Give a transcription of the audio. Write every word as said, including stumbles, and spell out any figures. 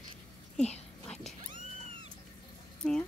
Yeah, what? Yeah.